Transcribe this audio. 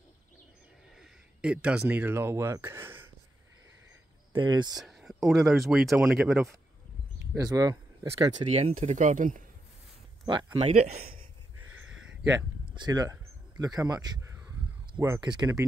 It does need a lot of work. There's all of those weeds I want to get rid of as well. Let's go to the end of the garden. Right, I made it. Yeah, see, look how much work is going to be